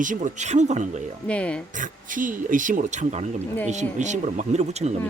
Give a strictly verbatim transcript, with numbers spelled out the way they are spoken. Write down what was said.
의심으로 참고하는 거예요. 네. 특히 의심으로 참고하는 겁니다. 네. 의심, 의심으로 막 밀어붙이는 겁니다.